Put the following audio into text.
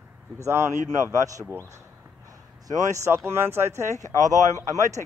Because I don't eat enough vegetables. It's the only supplements I take, although I might take